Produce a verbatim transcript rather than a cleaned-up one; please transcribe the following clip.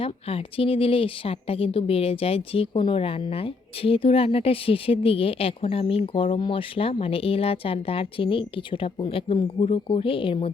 আর চিনি দিলে এর স্বাদটা কিন্তু বেড়ে যায় যে কোনো রান্নায়। যেহেতু রান্নাটা শেষের দিকে, এখন আমি গরম মশলা মানে এলাচ আর দারচিনি কিছুটা একদম গুঁড়ো করে এর মধ্যে।